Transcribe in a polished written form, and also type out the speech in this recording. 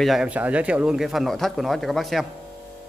Bây giờ em sẽ giới thiệu luôn cái phần nội thất của nó cho các bác xem.